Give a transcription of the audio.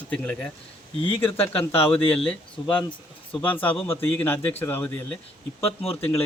ತಿಂಗಳಿಗೆ. ಈಗಿರ್ತಕ್ಕಂಥ ಅವಧಿಯಲ್ಲಿ ಸುಬಾನ್ ಸಾಬು ಮತ್ತು ಈಗಿನ ಅಧ್ಯಕ್ಷರ ಅವಧಿಯಲ್ಲಿ 23 ತಿಂಗಳಿಗೆ.